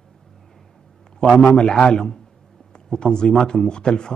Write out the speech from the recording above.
وأمام العالم وتنظيماته المختلفة.